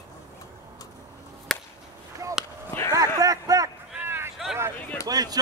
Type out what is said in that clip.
Back, back, back. All right. Play.